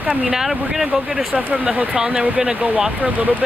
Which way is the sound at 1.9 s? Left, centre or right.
Centre.